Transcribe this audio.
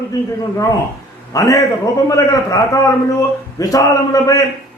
సూచించుకుంటున్నాం. అనేక రూపముల గల ప్రాకారములు విశాలములపై.